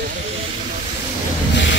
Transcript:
(no speech)